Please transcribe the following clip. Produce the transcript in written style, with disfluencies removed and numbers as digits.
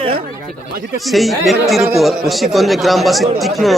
সেই ব্যক্তির উপর রসিকগঞ্জ গ্রামবাসীর তীক্ষ্ণ।